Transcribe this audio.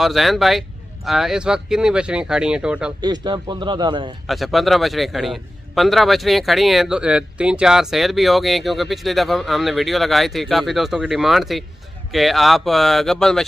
और जैन भाई, इस वक्त कितनी बछड़ियाँ खड़ी हैं टोटल? इस टाइम 15 दाने हैं। अच्छा, 15 बछड़ियाँ खड़ी हैं। 15 बछड़ियाँ खड़ी हैं, 3-4 सेल भी हो गई हैं, क्योंकि पिछली दफ़ा हमने वीडियो लगाई थी, काफ़ी दोस्तों की डिमांड थी कि आप गब्बन।